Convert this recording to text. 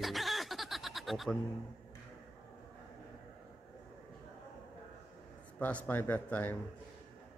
Open. It's past my bedtime.